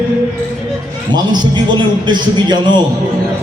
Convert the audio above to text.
মানুষ জীবনের উদ্দেশ্য কি জানো?